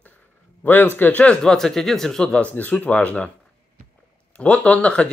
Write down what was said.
Воинская часть 21720, не суть важно. Вот он находился.